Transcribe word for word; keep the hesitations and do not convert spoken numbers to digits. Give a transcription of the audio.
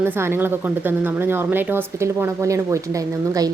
സാധനങ്ങളൊക്കെ കൊണ്ടു തന്നു. നമ്മൾ നോർമലായിട്ട് ഹോസ്പിറ്റലിൽ പോണ പോലെയാണ് പോയിട്ടുണ്ടായിരുന്നത്. ഒന്നും കയ്യിൽ.